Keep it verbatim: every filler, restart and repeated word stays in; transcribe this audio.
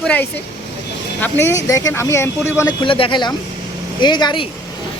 করে আইছে। আপনি দেখেন, আমি এমপুরি বনে খুলে দেখাইলাম এই গাড়ি।